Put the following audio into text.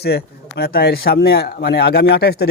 মানে তাই সামনে মানে আগামী 28 তারিখ।